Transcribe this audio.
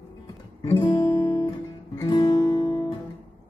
(no speech)